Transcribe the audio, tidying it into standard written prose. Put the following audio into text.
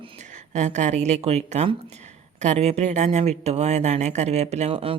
കറിയിലേക്ക് ഒഴിക്കാം. കറിവേപ്പില ഇടാൻ ഞാൻ വിട്ടുപോയതാണ്. കറിവേപ്പില.